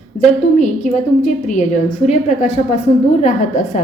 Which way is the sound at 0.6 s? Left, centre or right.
Left.